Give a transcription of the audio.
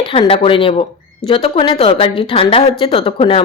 ঠান্ডা করে নেব। যতক্ষণে তরকারিটি ঠান্ডা হচ্ছে ততক্ষণে।